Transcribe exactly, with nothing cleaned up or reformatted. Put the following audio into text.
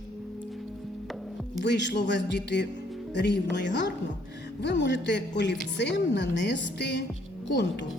Вийшло у вас, діти, рівно і гарно, ви можете олівцем нанести контур.